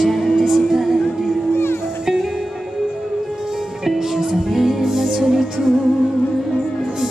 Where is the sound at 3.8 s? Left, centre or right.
Centre.